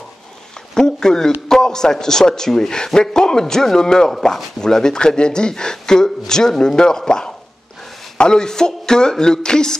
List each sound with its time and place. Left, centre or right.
0.7 s a man's voice: left